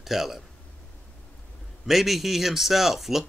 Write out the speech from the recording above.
tell him. Maybe he himself looked